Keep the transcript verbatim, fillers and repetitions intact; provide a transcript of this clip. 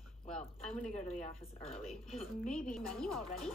Well, I'm gonna go to the office early because maybe menu already?